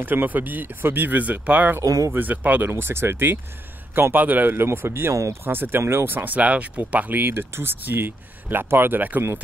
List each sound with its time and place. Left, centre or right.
0.0 s speech: right
1.8 s speech: right
2.1 s speech: right
2.7 s speech: right
4.1 s speech: right
5.4 s speech: right